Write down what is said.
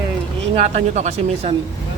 Iingatan nyo to kasi minsan.